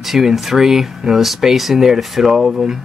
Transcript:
2, and 3. You know, there's space in there to fit all of them.